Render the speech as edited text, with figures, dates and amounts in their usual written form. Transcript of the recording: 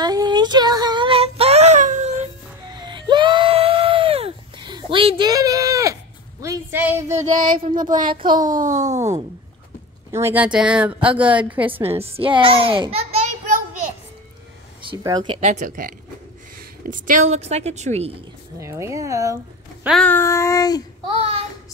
We still having fun! Yeah! We did it! We saved the day from the black hole. And we got to have a good Christmas. Yay! But they broke it. She broke it. That's okay. It still looks like a tree. There we go. Bye! Bye.